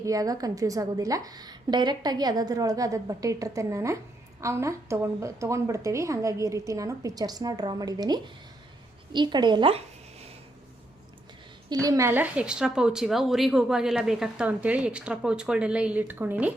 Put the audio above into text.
ತೆಗಿಯಾಗ confuse ಆಗೋದಿಲ್ಲ. ಡೈರೆಕ್ಟಾಗಿ ಅದರೊಳಗೆ ಅದದ ಬಟ್ಟೆ ಇಟ್ಟಿರ್ತೇನೆ ನಾನು, ಅವನ್ನ ತೊಗೊಂಡ್ಬಿಡ್ತೇವೆ. ಹಾಗಾಗಿ ಈ ರೀತಿ ನಾನು ಪಿಕ್ಚರ್ಸ್ನ ಡ್ರಾ ಮಾಡಿದ್ದೀನಿ. ಈ ಕಡೆ ಎಲ್ಲ ಇಲ್ಲಿ ಮೇಲೆ ಎಕ್ಸ್ಟ್ರಾ ಪೌಚ್ ಇವ, ಊರಿಗೆ ಹೋಗುವಾಗೆಲ್ಲ ಬೇಕಾಗ್ತಾವ ಅಂತೇಳಿ ಎಕ್ಸ್ಟ್ರಾ ಪೌಚ್ಗಳನ್ನೆಲ್ಲ ಇಲ್ಲಿ ಇಟ್ಕೊಂಡಿನಿ.